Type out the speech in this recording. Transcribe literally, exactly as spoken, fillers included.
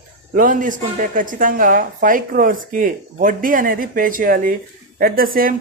Loan తీసుకుంటే ఖచ్చితంగా five క్రోర్స్కి వడ్డీ అనేది పే చేయాలి. At the same.